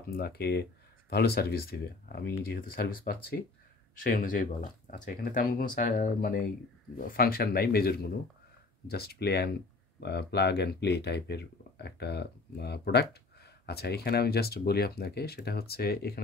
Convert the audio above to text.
আপনাকে ভালো সার্ভিস দিবে। আমি যেহেতু সার্ভিস পাচ্ছি সেই অনুযায়ী বলা। আচ্ছা, এখানে তেমন কোনো মানে ফাংশন নাই মেজর কোনো, just play and plug and play টাইপের একটা প্রোডাক্ট। আচ্ছা, এখানে আমি জাস্ট বলি আপনাকে, সেটা হচ্ছে এখানে।